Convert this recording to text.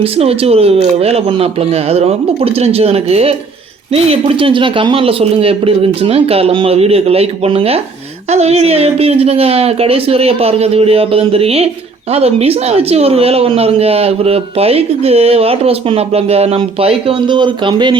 மிஷினை வச்சு ஒரு வேலை பண்ணாப்புலங்க. அது ரொம்ப பிடிச்சிருந்துச்சி எனக்கு. நீங்கள் பிடிச்சிருந்துச்சுன்னா கமெண்டில் சொல்லுங்கள் எப்படி இருந்துச்சுன்னு. நம்ம வீடியோக்கு லைக் பண்ணுங்கள். அந்த வீடியோ எப்படி இருந்துச்சுன்னாங்க கடைசி வரைய பாருங்கள். அந்த வீடியோ அப்போ தான் தெரியும். அதை மிஷினை வச்சு ஒரு வேலை பண்ணாருங்க. ஒரு பைக்குக்கு வாட்டர் வாஷ் பண்ணாப்புலங்க. நம்ம பைக்கை வந்து ஒரு கம்பெனி.